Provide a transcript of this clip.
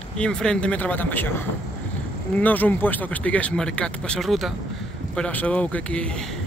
I enfrente m'he trobat amb això. No és un puesto que estigués marcat per la ruta, però sabeu que aquí.